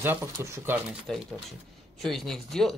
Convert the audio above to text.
Запах тут шикарный стоит вообще. Что из них